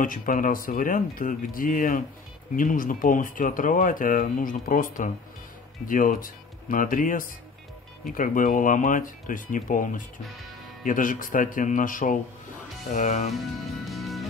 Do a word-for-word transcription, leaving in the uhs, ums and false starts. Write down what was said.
Очень понравился вариант, где не нужно полностью отрывать, а нужно просто делать надрез и как бы его ломать, то есть не полностью. Я даже, кстати, нашел э,